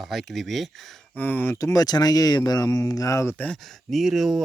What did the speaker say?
ಹಾಕಿದ್ದೀವಿ. ತುಂಬ ಚೆನ್ನಾಗಿ ಆಗುತ್ತೆ ನೀರು.